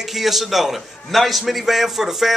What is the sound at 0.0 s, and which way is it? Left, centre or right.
A man's voice, centre.